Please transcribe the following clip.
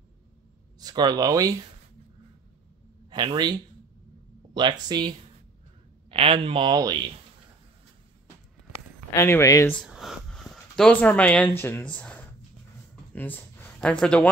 Skarloey, Henry, Lexi, and Molly. Anyways, those are my engines. And for the